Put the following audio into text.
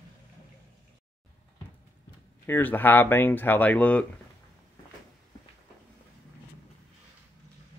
Here's the high beams, how they look.